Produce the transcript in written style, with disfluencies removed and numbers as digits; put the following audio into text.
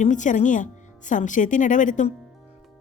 ഒരുമിച്ചിറങ്ങിയ സംശയത്തിനിടവരുത്തും.